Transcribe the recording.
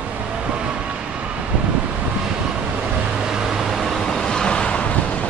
(no speech)